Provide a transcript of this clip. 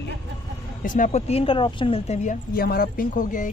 इसमें आपको 3 colour option मिलते हैं भैया। ये हमारा पिंक हो गया।